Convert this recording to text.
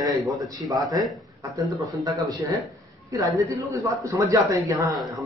है, बहुत अच्छी बात है, अत्यंत प्रसन्नता का विषय है कि राजनीतिक लोग इस बात को समझ जाते हैं कि हाँ, हम।